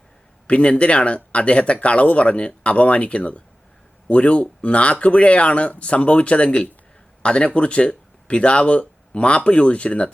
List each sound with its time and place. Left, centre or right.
0.4 s speech: left